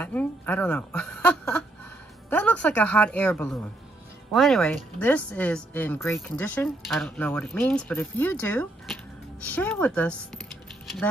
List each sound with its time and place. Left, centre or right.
0.0 s speech: centre